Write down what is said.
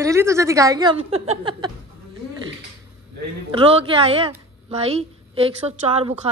नहीं तुझे दिखाएंगे हम। रो के आए हैं भाई, 104 बुखार।